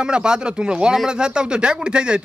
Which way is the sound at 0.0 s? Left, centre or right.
Centre.